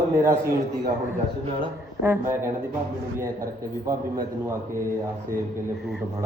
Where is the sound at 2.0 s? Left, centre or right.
Centre.